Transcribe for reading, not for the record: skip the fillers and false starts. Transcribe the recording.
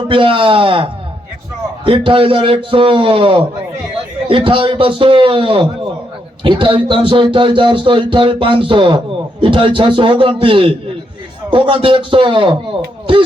રૂપિયા, 28,100, 28,200, 28,300, 28,400, 28,500, 28,600, 29, 29 100, 30.